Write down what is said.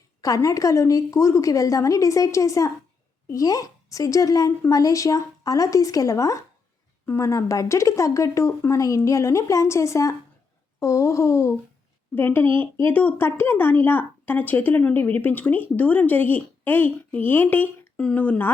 కర్ణాటకలోని కూర్గుకి వెళ్దామని డిసైడ్ చేశా. ఏ స్విట్జర్లాండ్, మలేషియా అలా తీసుకెళ్ళవా? మన బడ్జెట్కి తగ్గట్టు మన ఇండియాలోనే ప్లాన్ చేశా. ఓహో. వెంటనే ఏదో తట్టిన దానిలా తన చేతుల నుండి విడిపించుకుని దూరం జరిగి, ఏయ్ ఏంటి నువ్వు నా